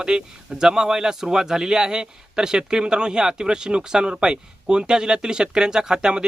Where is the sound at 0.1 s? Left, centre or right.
Centre.